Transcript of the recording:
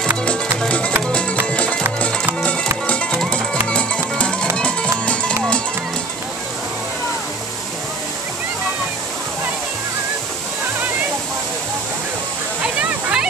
I know, right?